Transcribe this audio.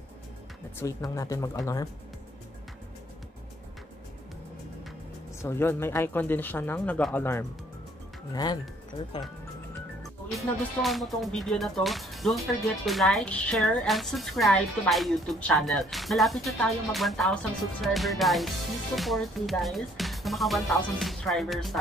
Let's wait lang natin mag-alarm. So, yun. May icon din siya ng nag-alarm. Ayan. Perfect. So, if nagustuhan mo tong video na to, don't forget to like, share, and subscribe to my YouTube channel. Malapit na tayo mag 1,000 subscriber, guys. Please support me, guys, na maka 1,000 subscribers tayo.